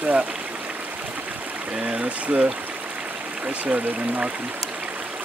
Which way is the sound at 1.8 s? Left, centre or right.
Right.